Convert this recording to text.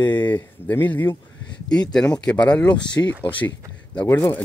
De mildiu y tenemos que pararlo sí o sí, ¿de acuerdo?